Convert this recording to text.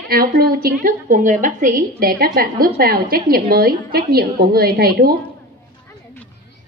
Áo blue chính thức của người bác sĩ để các bạn bước vào trách nhiệm mới, trách nhiệm của người thầy thuốc.